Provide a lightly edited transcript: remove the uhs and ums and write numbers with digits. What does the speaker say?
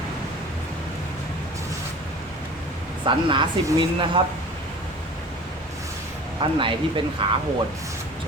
สันหนา 10 มิลนะครับ ท่านไหนที่เป็นขาโหด